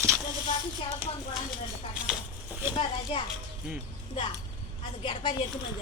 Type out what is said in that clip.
ரெண்டு பக்கம் கிழப்பாங்க கொண்டாந்து ரெண்டு கட்டணம். இப்ப ராஜா, இந்தா அது கெடப்பாரி எடுத்துன்னு வந்து.